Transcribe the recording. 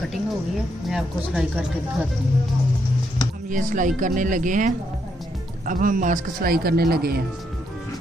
Cutting हो गई है, मैं आपको सिलाई करके दिखाती हूँ। हम ये सिलाई करने लगे हैं। अब हम मास्क सिलाई करने लगे हैं।